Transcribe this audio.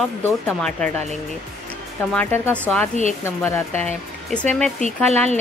अब 2 टमाटर डालेंगे। टमाटर का स्वाद ही एक नंबर आता है। इसमें मैं तीखा लाल।